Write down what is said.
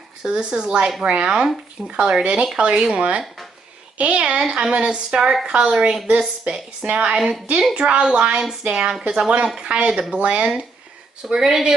So this is light brown. You can color it any color you want. And I'm going to start coloring this space. Now I didn't draw lines down because I want them kind of to blend. So we're going to do